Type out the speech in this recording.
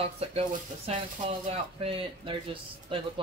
Socks that go with the Santa Claus outfit. They look